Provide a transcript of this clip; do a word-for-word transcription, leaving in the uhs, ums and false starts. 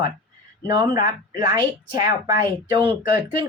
น้อมรับไลค์แชร์ออกไปจงเกิดขึ้น